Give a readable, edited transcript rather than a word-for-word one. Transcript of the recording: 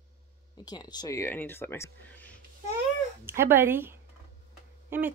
I can't show you. I need to flip my... Hi, buddy. Hey,